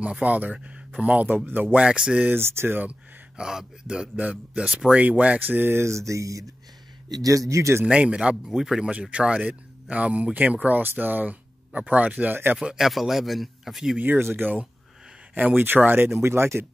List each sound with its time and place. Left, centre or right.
0.2 s speech: right
1.8 s speech: centre
2.2 s speech: right
2.9 s speech: centre
5.0 s speech: right
5.5 s speech: right
5.9 s speech: right
7.1 s speech: right
7.8 s speech: centre
12.7 s a man's voice: centre
13.9 s speech: right
15.6 s speech: right